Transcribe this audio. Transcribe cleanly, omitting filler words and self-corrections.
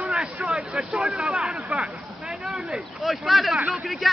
On their side, they're back. Men only. Oh, Fallon's not going to get.